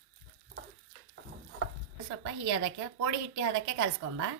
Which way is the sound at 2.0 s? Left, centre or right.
Right.